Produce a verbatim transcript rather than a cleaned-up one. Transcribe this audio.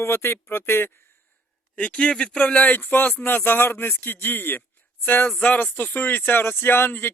Проти які відправляють вас на загарбницькі дії. Це зараз стосується росіян, які